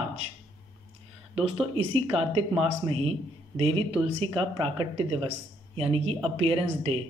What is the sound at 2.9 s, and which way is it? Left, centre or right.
Speech, right.